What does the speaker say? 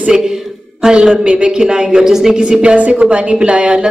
से फल और मेवे खिलाएंगे, और जिसने किसी प्यासे को पानी पिलाया, अल्लाह।